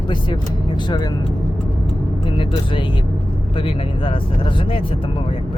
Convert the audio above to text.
Якщо він не дуже і повільно, він зараз розженеться, тому якби.